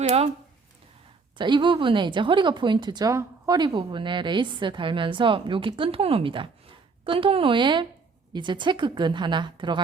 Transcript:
자, 이 부분에 이제 허리가 포인트죠. 허리 부분에 레이스 달면서 여기 끈통로입니다. 끈통로에 이제 체크끈 하나 들어가.